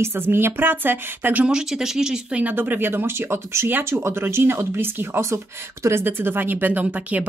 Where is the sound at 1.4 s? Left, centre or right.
Centre.